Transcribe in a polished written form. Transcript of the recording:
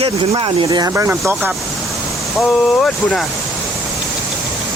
ย็นขึ้นมานี่เดี๋ยวให้เบิ่งน้ำตกครับ เปิดพุ่นน่ะ